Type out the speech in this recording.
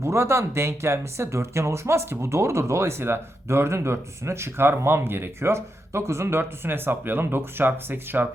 Buradan denk gelmişse dörtgen oluşmaz ki. Bu doğrudur. Dolayısıyla 4'ün dörtlüsünü çıkarmam gerekiyor. 9'un dörtlüsünü hesaplayalım. 9 çarpı 8 çarpı